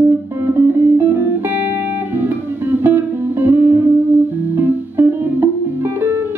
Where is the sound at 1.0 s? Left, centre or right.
Right.